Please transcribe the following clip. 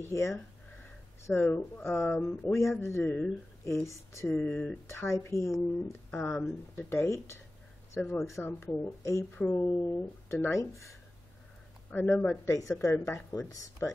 Here. So all you have to do is to type in the date. So for example, April the 9th. I know my dates are going backwards, but